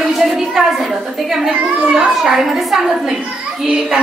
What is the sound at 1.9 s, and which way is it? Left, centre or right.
Speech, centre.